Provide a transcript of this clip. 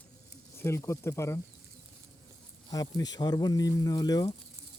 Sell করতে পারেন। আপনি সর্বনিম্ন হলেও।